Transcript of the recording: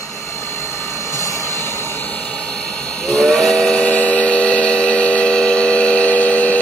(no speech)